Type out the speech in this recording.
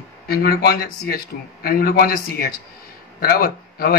એની જોડે કોણ છે? CH2. એની જોડે કોણ છે? CH, બરાબર. હવે.